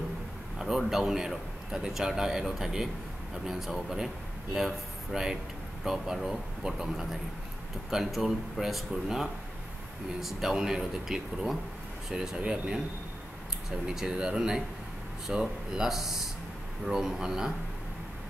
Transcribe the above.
Aro down arrow, tate charta arrow thake, apni khan sabo pare, left, right, top aro bottom la thake. To control press kurina means down arrow te click kuribo. So yate sabi apni khan, sabi niche te aro nai. So last row moikhan la.